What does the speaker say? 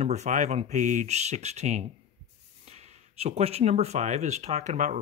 Number 5 on page 16. So question number 5 is talking about